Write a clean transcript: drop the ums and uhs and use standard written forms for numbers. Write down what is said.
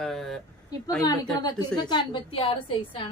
ഇപ്പൊ കാണിക്കുന്നതൊക്കെ ഇതൊക്കെ 56 സൈസാണ്.